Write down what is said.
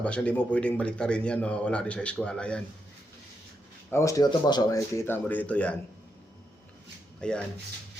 Hindi mo pwedeng baliktarin yan, no? Wala din sa eskwela yan. Tapos dito boss, oh, makikita mo dito yan. Ayan.